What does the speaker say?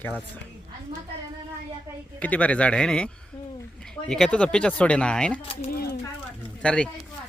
केळाच किती भारी झाड आहे ना हे? हे काय तुझं पिचच सोडे ना आहे ना? चल रे.